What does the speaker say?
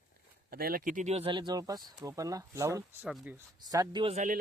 आता याला किती दिवस झाले जवळपास रोपांना लावून? 7 दिवस. 7 दिवस झालेले.